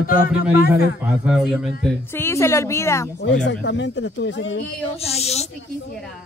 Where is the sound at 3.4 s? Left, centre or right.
Left.